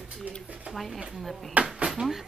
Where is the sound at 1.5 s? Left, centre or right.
Right.